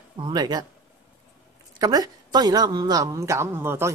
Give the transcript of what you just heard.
5嚟嘅。咁咧當然啦，55減5啊，當然。